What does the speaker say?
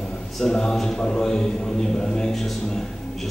Jsem rád, že padlo i hodně branek, že